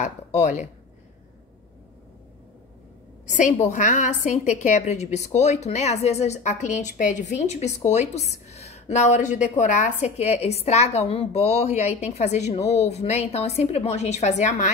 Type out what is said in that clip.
Olha. Sem borrar, sem ter quebra de biscoito, né? Às vezes a cliente pede 20 biscoitos, na hora de decorar, você quer, estraga um, borra e aí tem que fazer de novo, né? Então, é sempre bom a gente fazer a mais.